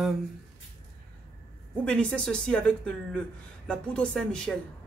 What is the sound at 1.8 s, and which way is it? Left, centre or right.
Speech, centre.